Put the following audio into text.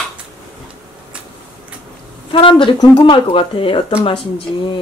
사람들이 궁금할 것 같아. 어떤 맛인지.